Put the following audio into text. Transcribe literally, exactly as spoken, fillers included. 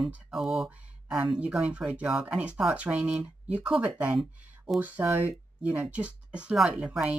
or um, you're going for a jog and it starts raining, you're covered then. Also, you know, just a slight rain.